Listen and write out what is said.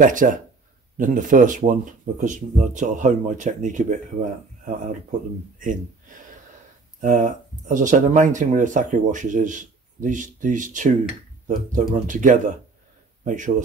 Better than the first one because I sort of honed my technique a bit about how to put them in. As I said, the main thing with the Thackeray washers is these two that run together make sure the